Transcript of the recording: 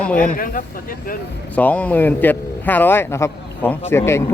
27,500นะครับ ของเสียเก่ง